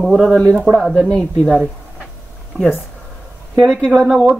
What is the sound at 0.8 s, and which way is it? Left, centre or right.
Speech, centre.